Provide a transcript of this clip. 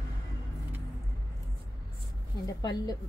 അതിന്റെ പല്ല്.